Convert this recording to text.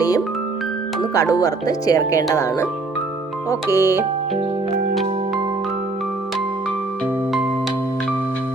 ഒന്ന് കടുക് വറുത്ത് ചേർക്കേണ്ടതാണ്. ഓക്കേ.